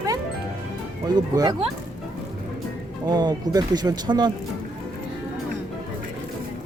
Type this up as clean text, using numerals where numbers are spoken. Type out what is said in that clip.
어, 이거 뭐야? 900원? 어, 990원, 1000원.